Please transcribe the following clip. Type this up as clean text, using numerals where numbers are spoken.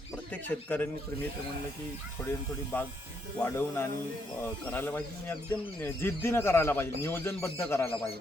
प्रत्येक शेतकऱ्यांनी तर मी तर म्हणलं की थोडी ना थोडी बाग वाढवून आणि करायला पाहिजे आणि एकदम जिद्दीनं करायला पाहिजे, नियोजनबद्ध करायला पाहिजे.